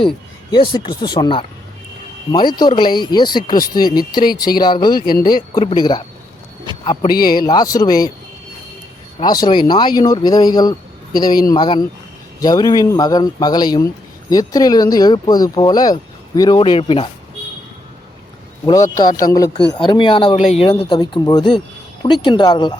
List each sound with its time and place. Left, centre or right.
0.5 s speech: left
9.1 s speech: centre
18.6 s speech: centre